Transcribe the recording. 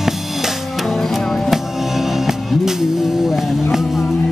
You and me.